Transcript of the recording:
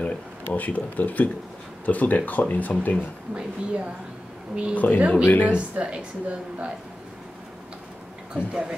Right? Or she got the foot get caught in something. Might be ah. We didn't Caught in the railing. Witness the accident, but because they are very.